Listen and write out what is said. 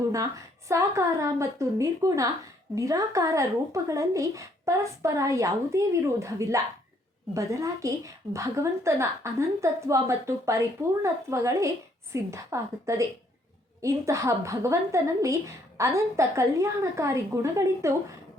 ಗುಣ, ಸಾಕಾರ ಮತ್ತು ನಿರ್ಗುಣ ನಿರಾಕಾರ ರೂಪಗಳಲ್ಲಿ ಪರಸ್ಪರ ಯಾವುದೇ ವಿರೋಧವಿಲ್ಲ. ಬದಲಾಗಿ ಭಗವಂತನ ಅನಂತತ್ವ ಮತ್ತು ಪರಿಪೂರ್ಣತ್ವಗಳೇ ಸಿದ್ಧವಾಗುತ್ತದೆ. ಇಂತಹ ಭಗವಂತನಲ್ಲಿ ಅನಂತ ಕಲ್ಯಾಣಕಾರಿ ಗುಣಗಳಿದ್ದು.